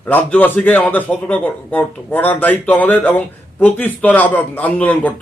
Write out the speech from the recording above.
রাজ্যবাসীকে আমাদের সতর্ক করার দায়িত্ব আমাদের এবং প্রতি স্তরে আন্দোলন করতে।